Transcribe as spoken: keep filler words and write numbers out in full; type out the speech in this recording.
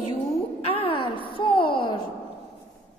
U R four.